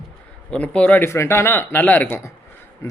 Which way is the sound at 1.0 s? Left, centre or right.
Left.